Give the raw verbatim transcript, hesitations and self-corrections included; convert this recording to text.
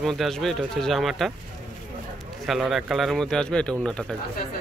মধ্যে আসবে। এটা হচ্ছে জামাটা, সালোয়ার এক কালারের মধ্যে আসবে, এটা ওড়নাটা থাকবে।